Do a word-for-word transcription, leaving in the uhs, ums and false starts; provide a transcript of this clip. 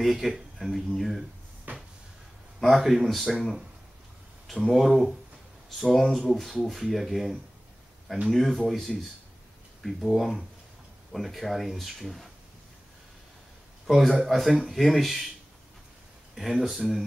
Make it and renew. Mark you and sing them. Tomorrow, songs will flow free again, and new voices be born on the carrying stream. Colleagues, I, I think Hamish Henderson and